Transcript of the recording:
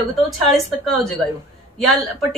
तो 46 तक का हो जाएगा यो। या पट्टी।